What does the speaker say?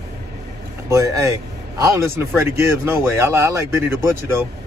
But hey, I don't listen to Freddie Gibbs no way. I like Benny the Butcher though.